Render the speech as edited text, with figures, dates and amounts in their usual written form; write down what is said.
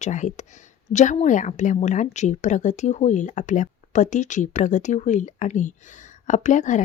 आहेत, ज्यामुळे आपल्या मुलांची प्रगती होईल, आपल्या पतीची प्रगती होईल आणि आपल्या घरात.